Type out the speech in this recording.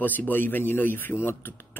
Possible, even, you know, if you want to.